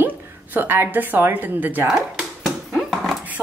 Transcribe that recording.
So add the salt in the jar.